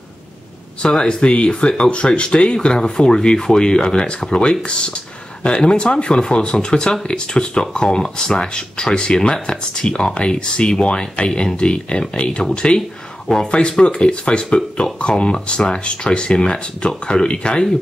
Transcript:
So that is the Flip Ultra HD. We're going to have a full review for you over the next couple of weeks. In the meantime, if you want to follow us on Twitter, it's twitter.com/tracyandmatt. That's TracyandMatt. Or on Facebook, it's facebook.com/tracyandmatt.co.uk.